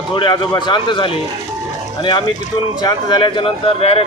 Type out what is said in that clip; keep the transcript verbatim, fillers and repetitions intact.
थोडे आजोबा शांत झाले आणि आम्ही तिथून शांत झाल्याच्या नंतर डायरेक्ट.